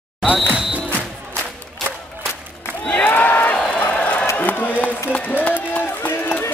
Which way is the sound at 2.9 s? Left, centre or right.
Left.